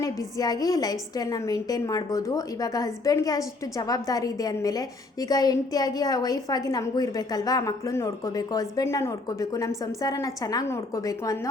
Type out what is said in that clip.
ಬ್ಯುಸಿಯಾಗಿ life ಸ್ಟೈಲ್ನ maintain ಮಾಡ್ಬೋದು. ಇವಾಗ ಹಸ್ಬೆಂಡ್ಗೆ ಅಷ್ಟು ಜವಾಬ್ದಾರಿ ಇದೆ ಅಂದಮೇಲೆ ಈಗ ಹೆಂಡ್ತಿಯಾಗಿ, ವೈಫಾಗಿ ನಮಗೂ ಇರಬೇಕಲ್ವಾ? ಮಕ್ಕಳನ್ನ ನೋಡ್ಕೋಬೇಕು, ಹಸ್ಬೆಂಡ್ನ ನೋಡ್ಕೋಬೇಕು, ನಮ್ಮ ಸಂಸಾರನ ಚೆನ್ನಾಗಿ ನೋಡ್ಕೋಬೇಕು ಅನ್ನೋ.